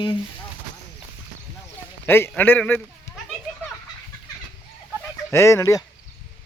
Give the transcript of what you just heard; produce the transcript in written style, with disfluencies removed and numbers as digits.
ಏಯ್, ನಡೀರಿ ನಡೀರಿ. ಏಯ್, ನಡಿಯ.